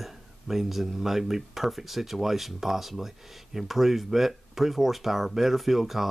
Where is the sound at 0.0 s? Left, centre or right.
Centre.